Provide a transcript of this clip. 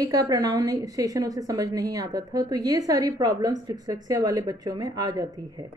का प्रोनाउंसिएशन उसे समझ नहीं आता था। तो ये सारी प्रॉब्लम्स डिस्लेक्सिया वाले बच्चों में आ जाती है।